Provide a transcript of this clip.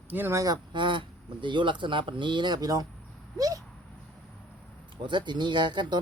นี่เห็นไหมครับ มันจะอยู่ลักษณะแบบนี้นะครับพี่น้อง นี่ พอเสร็จทีนี้ก็ขั้นตอน